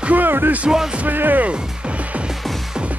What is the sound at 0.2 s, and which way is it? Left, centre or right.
Music, right.